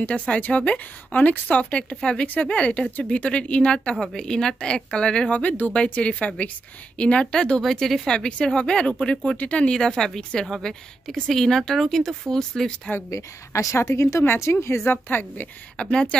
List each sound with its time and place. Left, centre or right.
0.0 s speech: left
3.9 s a woman's voice: centre
7.6 s speech: centre
8.1 s speech: centre
9.7 s a woman's voice: centre
13.1 s a woman's voice: left
15.8 s a woman's voice: centre